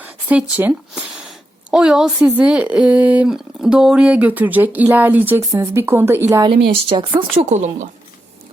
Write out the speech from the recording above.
Seçin. O yol sizi doğruya götürecek, ilerleyeceksiniz. Bir konuda ilerleme yaşayacaksınız. Çok olumlu.